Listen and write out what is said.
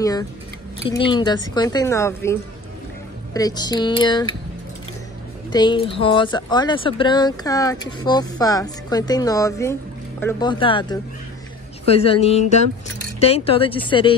Que linda, 59. Pretinha. Tem rosa. Olha essa branca, que fofa. 59. Olha o bordado. Que coisa linda. Tem toda de cereja.